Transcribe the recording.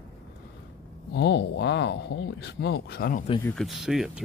Oh, wow. Holy smokes. I don't think you could see it through.